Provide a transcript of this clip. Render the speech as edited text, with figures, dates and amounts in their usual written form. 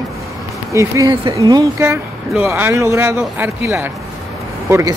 Y fíjense, nunca lo han logrado alquilar, porque